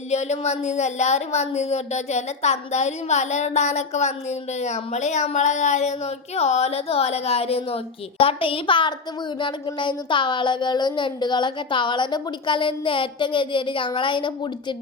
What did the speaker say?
വലിയോലും വന്നിരുന്നു, എല്ലാവരും വന്നിരുന്നു കേട്ടോ. ചില തന്താരും വല ഇടാനൊക്കെ വന്നിട്ടുണ്ട്. നമ്മള് നമ്മളെ കാര്യം നോക്കി, ഓലത് ഓല കാര്യം നോക്കി. കേട്ടോ ഈ പാടത്ത് വീണ് നടക്കണ്ടായിരുന്നു തവളകളും ഞണ്ടുകളൊക്കെ. തവളനെ പിടിക്കാനായിരുന്നു ഏറ്റവും ഗതികേട്. ഞങ്ങളതിനെ പിടിച്ചിട്ട്.